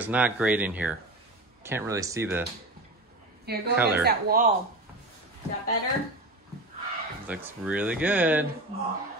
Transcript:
It's not great in here. Can't really see the Here, go against that wall. Is that better? Looks really good.